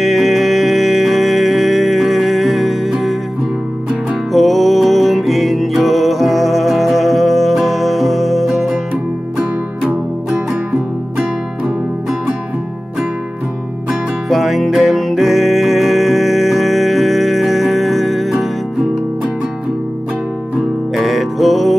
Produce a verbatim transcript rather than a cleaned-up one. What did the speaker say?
Home in your heart. Find them there at home.